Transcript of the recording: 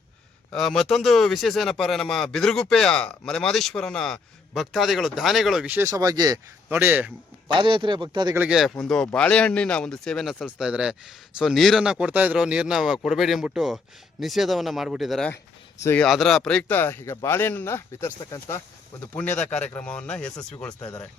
ಮತ್ತೊಂದು ವಿಶೇಷ ಏನಪ್ಪ ಅಂದ್ರೆ, ನಮ್ಮ ಬಿದರಗುಪ್ಪೆಯ ಮಲೆಮಹದೇಶ್ವರನ ಭಕ್ತಾದಿಗಳು, ದಾನಿಗಳು ವಿಶೇಷವಾಗಿ ನೋಡಿ ಪಾದಯಾತ್ರೆಯ ಭಕ್ತಾದಿಗಳಿಗೆ ಒಂದು ಬಾಳೆಹಣ್ಣಿನ ಒಂದು ಸೇವೆಯನ್ನು ಸಲ್ಲಿಸ್ತಾ ಇದ್ದಾರೆ. ಸೊ ನೀರನ್ನು ಕೊಡ್ತಾ ಇದ್ರು, ನೀರನ್ನ ಕೊಡಬೇಡಿ ಅಂದ್ಬಿಟ್ಟು ನಿಷೇಧವನ್ನು ಮಾಡಿಬಿಟ್ಟಿದ್ದಾರೆ. ಸೊ ಈಗ ಅದರ ಪ್ರಯುಕ್ತ ಈಗ ಬಾಳೆಹಣ್ಣನ್ನು ವಿತರಿಸ್ತಕ್ಕಂಥ ಒಂದು ಪುಣ್ಯದ ಕಾರ್ಯಕ್ರಮವನ್ನು ಯಶಸ್ವಿಗೊಳಿಸ್ತಾ ಇದ್ದಾರೆ.